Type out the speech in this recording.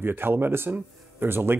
Via telemedicine. There's a link.